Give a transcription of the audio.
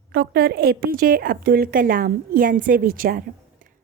Doctor APJ Abdul Kalam यांचे विचार.